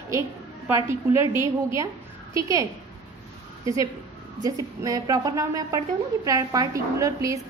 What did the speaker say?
एक particular day हो गया, ठीक है। जैसे प्रॉपर नाउन में आप पढ़ते हो ना कि पार्टिकुलर प्लेस।